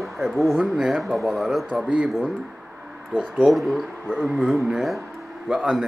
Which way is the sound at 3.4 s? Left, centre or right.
Centre.